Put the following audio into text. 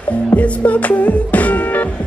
It's my birthday.